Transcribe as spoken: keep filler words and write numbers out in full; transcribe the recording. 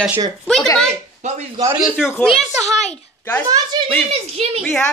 Yeah, sure. Okay. Wait, the mon- But we've got to go through a course. We have to hide. Guys, The monster's name is Jimmy. We have.